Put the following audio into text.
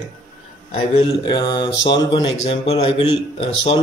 I will solve one example. I will solve.